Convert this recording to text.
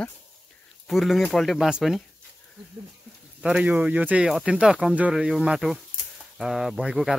पुर्लुङ्गै पल्ट्यो बाँस पनि। तर यो चाहिँ अत्यन्त कमजोर यो माटो भएको कारण।